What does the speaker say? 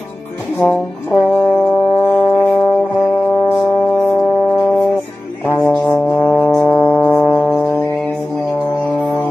(no speech)